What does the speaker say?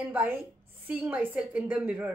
And by seeing myself in the mirror.